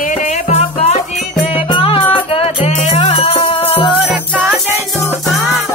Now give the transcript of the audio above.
मेरे बाबा जी दे बाग दे। रखा तैनू।